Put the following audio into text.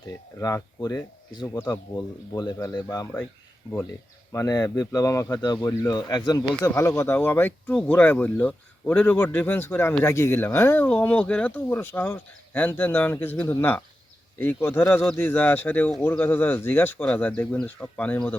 রাগ করে কিছু কথা বলে ফেলে বা আমরাই বলি। মানে বিপ্লব আমার কথা বললো, একজন বলছে ভালো কথা, ও আবার একটু ঘুরায় বললো, ওদের উপর ডিফেন্স করে আমি রাগিয়ে গেলাম, হ্যাঁ ও অমুকের এত বড় সাহস, হ্যান ত্যান নানান কিছু। কিন্তু না, এই কথাটা যদি যা সারে ওর কাছে যা জিজ্ঞাসা করা যায়, দেখবেন সব পানির মতো।